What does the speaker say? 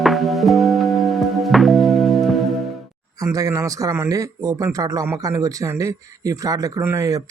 అందరికీ నమస్కారం అండి. ఓపెన్ ప్లాట్లు అమ్మకానికి వచ్చినాయండి. ఈ ప్లాట్లు ఎక్కడున్నాయో.